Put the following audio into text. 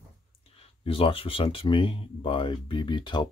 These locks were sent to me by BBTelp